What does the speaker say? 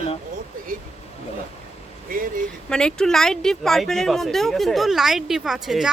মানে একটু light deep পার্পেলের মধ্যেও কিন্তু লাইট ডিপ আছে।